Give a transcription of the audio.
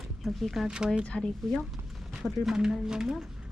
여기가 저의 자리고요. 저를 만나려면